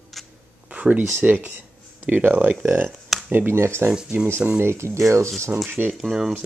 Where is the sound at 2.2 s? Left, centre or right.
Right.